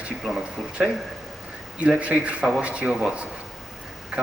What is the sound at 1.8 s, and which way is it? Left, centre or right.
A man's voice, right.